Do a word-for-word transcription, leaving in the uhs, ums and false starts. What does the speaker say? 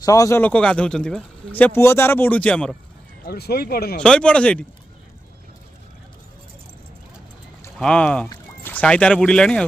ଶହ ଶହ ଲୋକ ଗାଧଉଛନ୍ତି ବା। ସେ ପୁଅ ତାର ବୁଡୁଛି ଆମର। ଶୋଇପଡ଼ ସେଇଠି। ହଁ, ସାଇ ତାର ବୁଡ଼ିଲାଣି ଆଉ।